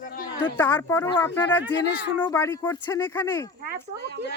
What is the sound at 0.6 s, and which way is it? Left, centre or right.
Speech, centre.